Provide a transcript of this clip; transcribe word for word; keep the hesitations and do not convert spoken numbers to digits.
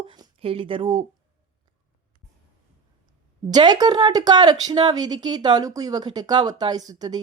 ಹೇಳಿದರು. ಜಯ ಕರ್ನಾಟಕ ರಕ್ಷಣಾ ವೇದಿಕೆ ತಾಲೂಕು ಯುವ ಘಟಕ ಒತ್ತಾಯಿಸುತ್ತದೆ.